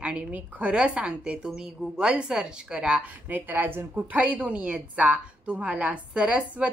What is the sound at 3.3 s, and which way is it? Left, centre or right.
Speech, right.